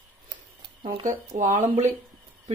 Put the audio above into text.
നമുക്ക് വാളംപുളി.